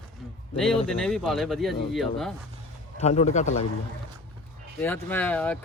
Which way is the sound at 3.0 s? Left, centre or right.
Centre.